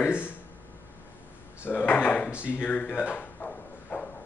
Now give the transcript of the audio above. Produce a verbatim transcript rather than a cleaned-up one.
So yeah, you can see here we've got.